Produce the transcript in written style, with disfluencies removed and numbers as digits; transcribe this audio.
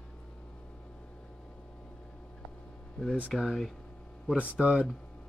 Look at this guy. What a stud.